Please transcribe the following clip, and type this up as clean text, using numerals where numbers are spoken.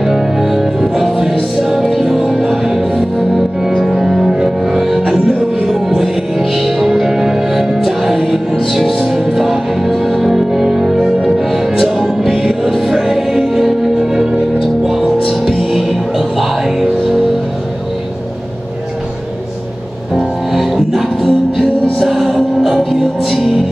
The roughest of your life. I know you're awake, dying to survive. Don't be afraid to want to be alive. Knock the pills out of your teeth.